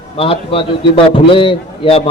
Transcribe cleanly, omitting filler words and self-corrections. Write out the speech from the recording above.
महात्मा ज्योतिबा फुले या.